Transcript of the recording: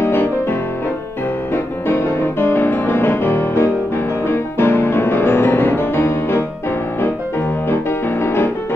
(no speech)